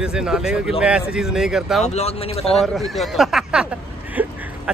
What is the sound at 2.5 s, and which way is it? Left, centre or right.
Speech, centre.